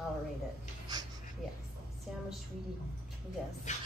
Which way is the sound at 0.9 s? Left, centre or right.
Centre.